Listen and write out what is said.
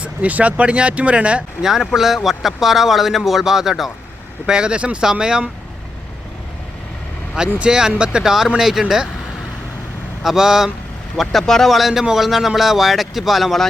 നിഷാദ് പടിഞ്ഞാറ്റുമുരാണ്. ഞാനിപ്പോൾ ഉള്ളത് വട്ടപ്പാറ വളവിന്റെ മുകൾ ഭാഗത്താട്ടോ. ഇപ്പോൾ ഏകദേശം സമയം 5:58, 6 മണിയായിട്ടുണ്ട്. അപ്പോൾ വട്ടപ്പാറ വളവിന്റെ മുകളിൽ നിന്നാണ് നമ്മളെ വയഡക്റ്റ് പാലം,